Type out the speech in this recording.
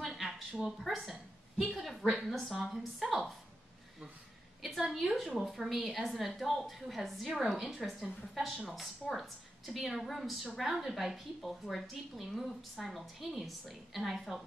An actual person. He could have written the song himself. It's unusual for me as an adult who has zero interest in professional sports to be in a room surrounded by people who are deeply moved simultaneously, and I felt